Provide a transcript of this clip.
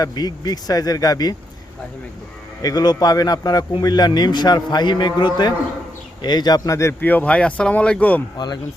Big big সাইজের গাবি, এগুলো পাবেন আপনারা কুমিল্লা নিমসার ফাহিম এগ্রোতে। এই যে আপনাদের প্রিয় ভাই, আসসালামু আলাইকুম। ওয়ালাইকুম।